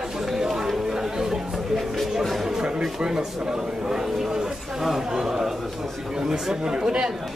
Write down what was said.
Karlíku je nasranej. Ani se mu Půjdem.